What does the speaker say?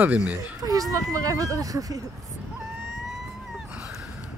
Dinis? Pá, isto levar com uma gaivota na cabeça.